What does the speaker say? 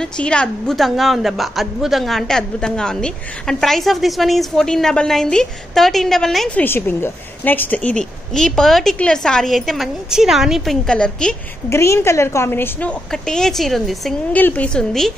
చీర అద్భుతంగా ఉందబ్బా, అద్భుతంగా అంటే అద్భుతంగా ఉంది. And price of this one is 1499, 1399 free shipping. Next ఇది ఈ పర్టికులర్ సారీ అయితే మంచి రాణి పింక్ కలర్కి green colour combination, ఒక్కటే చీర ఉంది, సింగిల్ పీస్ ఉంది.